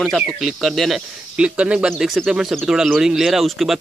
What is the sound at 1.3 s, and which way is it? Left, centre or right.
Speech, right.